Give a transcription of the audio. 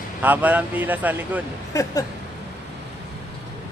Haba ng pila sa likod.